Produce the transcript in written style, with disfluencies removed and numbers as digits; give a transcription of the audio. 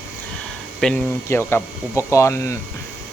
เป็นเกี่ยวกับอุปกรณ์